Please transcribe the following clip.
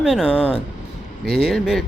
하면은 매일매일.